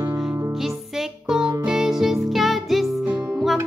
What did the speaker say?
Qui sait compter jusqu'à 10? Moi,